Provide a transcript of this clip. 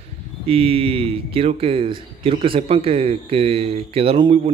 Y quiero que sepan que quedaron muy bonitos.